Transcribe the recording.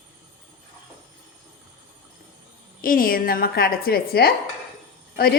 ഇനി ഇത് നമുക്ക് അടച്ച് വെച്ച് ഒരു